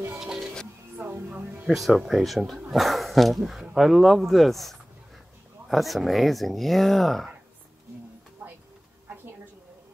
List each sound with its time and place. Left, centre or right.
0.9 s music: right
1.3 s speech: centre
1.7 s speech: centre
8.4 s a sound: right